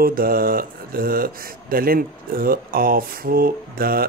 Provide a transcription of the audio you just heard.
The length of the